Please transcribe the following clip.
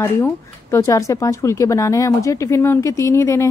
रही हूँ। तो 4 से 5 फुलके बनाने हैं मुझे, टिफ़िन में उनके 3 ही देने।